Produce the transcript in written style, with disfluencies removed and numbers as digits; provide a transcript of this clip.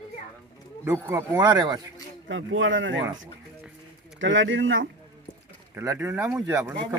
દુઃખ પોણા રહેવાસી. તમે પુવાડાના રહેવાસી. તલાટીનું નામ? તલાટીનું નામ શું છે આપણને?